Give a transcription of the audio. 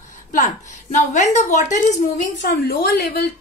plant. Now when the water is moving from lower level